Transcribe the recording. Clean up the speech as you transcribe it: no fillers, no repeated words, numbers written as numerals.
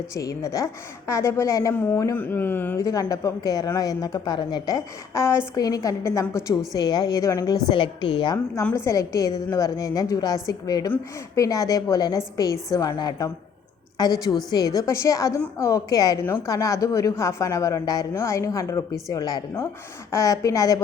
ചെയ്യുന്നത്. അതേപോലെ തന്നെ മോനും ഇത് കണ്ടപ്പം കയറണം എന്നൊക്കെ പറഞ്ഞിട്ട് സ്ക്രീനിൽ കണ്ടിട്ട് നമുക്ക് ചൂസ് ചെയ്യാം, ഏത് വേണമെങ്കിലും സെലക്ട് ചെയ്യാം. നമ്മൾ സെലക്ട് ചെയ്തതെന്ന് പറഞ്ഞു കഴിഞ്ഞാൽ ജുറാസിക് വേൾഡും പിന്നെ അതേപോലെ തന്നെ സ്പേസുമാണ് കേട്ടോ. അത് ചൂസ് ചെയ്തു. പക്ഷേ അതും ഓക്കെ ആയിരുന്നു. കാരണം അതും ഒരു half an hour ഉണ്ടായിരുന്നു. അതിന് 100 റുപ്പീസേ ഉള്ളായിരുന്നു. പിന്നെ അതേപോലെ.